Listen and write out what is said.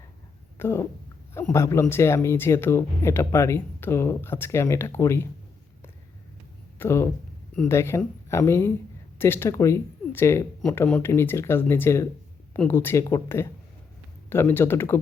তো ভাবলাম যে আমি যেহেতু এটা পারি, তো আজকে আমি এটা করি। তো দেখেন, আমি চেষ্টা করি যে মোটামুটি নিজের কাজ নিজের গুছিয়ে করতে। তো আমি যতটুকু।